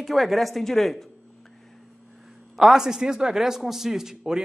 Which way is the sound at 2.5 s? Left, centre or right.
Centre.